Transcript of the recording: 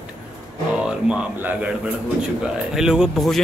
और मामला गड़बड़ हो चुका है। भाई लोगों, भोजन।